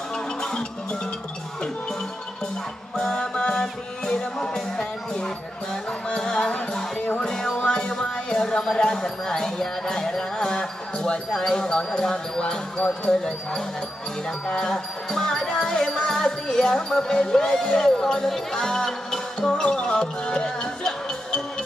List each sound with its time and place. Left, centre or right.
0.4 s music: centre
2.9 s music: centre
11.3 s speech: centre
14.4 s music: centre